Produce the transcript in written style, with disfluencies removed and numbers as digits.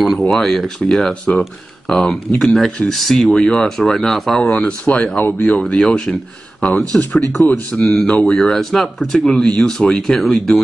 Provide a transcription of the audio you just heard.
On Hawaii, actually, yeah. So you can actually see where you are. So right now, if I were on this flight, I would be over the ocean. This is pretty cool just to know where you're at. It's not particularly useful. You can't really do